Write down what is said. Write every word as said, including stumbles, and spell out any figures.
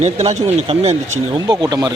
நேற்றுனாச்சும் கொஞ்சம் கம்மியாக இருந்துச்சு, இன்னைக்கு ரொம்ப கூட்டமாக இருக்குது.